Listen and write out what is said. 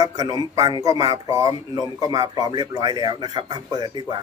ขนมปังก็มาพร้อมนมก็มาพร้อมเรียบร้อยแล้วนะครับเปิดดีกว่า